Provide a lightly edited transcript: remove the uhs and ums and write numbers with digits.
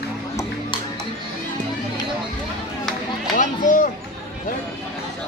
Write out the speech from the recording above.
1-4.